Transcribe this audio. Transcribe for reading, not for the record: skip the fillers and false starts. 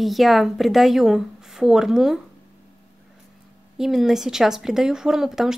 Я придаю форму. Именно сейчас придаю форму, потому